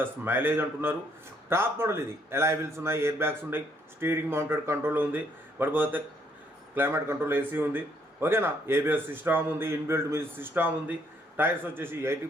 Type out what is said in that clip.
Mileage అంటున్నారు. Top model ఇది. Alloy wheels ఉన్నాయి, ఎయిర్ బ్యాగ్స్ ఉన్నాయి, steering mounted control ఉంది, పడిపోతే climate control AC ఉంది, ఓకేనా? ఏబిఎస్ సిస్టమ్ ఉంది, inbuilt music system ఉంది. టైర్స్ వచ్చేసి 80.